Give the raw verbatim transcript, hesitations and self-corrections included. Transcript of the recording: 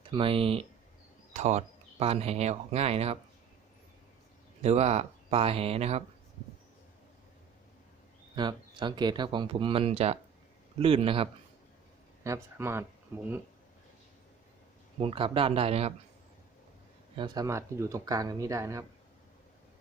ทำไม ถอดปานแหออกง่ายนะครับ หรือว่าปลาแหนะครับ นะครับ สังเกตครับของผมมันจะ ลื่นนะครับ นะครับ สามารถหมุน หมุนกลับด้านได้นะครับ นะสามารถอยู่ตรงกลางแบบนี้ได้นะครับ